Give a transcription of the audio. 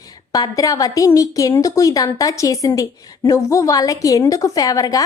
భద్రావతి నీకెందుకు ఇదంతా చేసింది? నువ్వు వాళ్ళకి ఎందుకు ఫేవర్గా